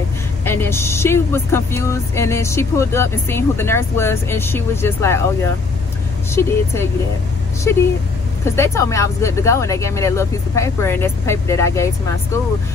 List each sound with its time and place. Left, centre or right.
0.5 s speech: centre